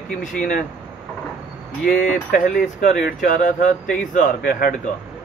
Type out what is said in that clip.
की मशीन है। ये पहले इसका रेट चाह रहा था 23,000 रुपया हेड का।